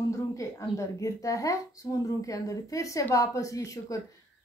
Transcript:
समुद्रों के अंदर गिरता है, समुद्रों के अंदर फिर से वापस ये शुक्र।